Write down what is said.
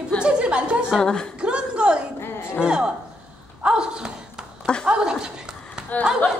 부채질 많게 하시잖아요. 그런 거 TV에 나와. 아우 속상해. 아이고 답답해. 아이고.